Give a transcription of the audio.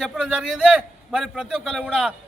చెప్పడం జరిగింది. మరి ప్రతి ఒక్కరు కూడా.